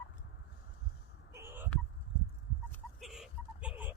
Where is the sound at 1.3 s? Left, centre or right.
Centre.